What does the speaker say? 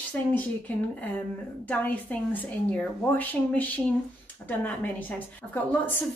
Things you can dye things in your washing machine. I've done that many times. I've got lots of